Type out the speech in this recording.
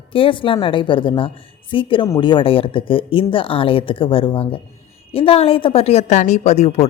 கேஸ்லாம் நடைபெறுதுன்னா சீக்கிரம் முடிவடைகிறதுக்கு இந்த ஆலயத்துக்கு வருவாங்க. இந்த ஆலயத்தை பற்றிய தனி பதிவு போட்டு.